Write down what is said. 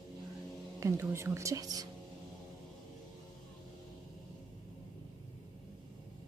كندوزوه لتحت.